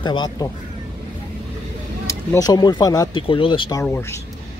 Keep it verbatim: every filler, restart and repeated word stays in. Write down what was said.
Este vato. No soy muy fanático yo de Star Wars.